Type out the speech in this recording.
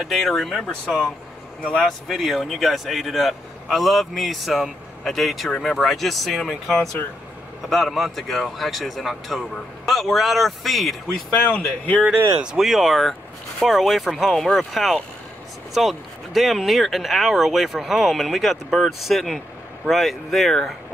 A Day to Remember song in the last video, and you guys ate it up. I love me some A Day to Remember. I just seen them in concert about a month ago. Actually, it was in October. But we're at our feed. We found it. Here it is. We are far away from home. We're about, it's all damn near an hour away from home, and we got the birds sitting right there.